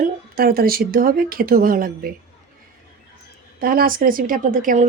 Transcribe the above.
তাড়াতাড়ি সিদ্ধ হবে, খেতেও ভালো লাগবে। তাহলে আজকের রেসিপিটা আপনাদের কেমন?